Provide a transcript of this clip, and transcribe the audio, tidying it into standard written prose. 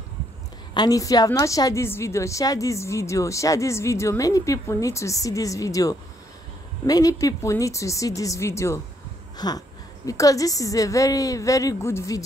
And if you have not shared this video, share this video, share this video. Many people need to see this video. Many people need to see this video, huh? Because this is a very, very good video.